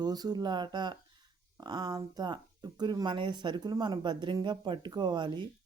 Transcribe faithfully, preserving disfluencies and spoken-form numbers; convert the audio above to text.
దోసులాట అంత మన సరుకులు మనం భద్రంగా పట్టుకోవాలి.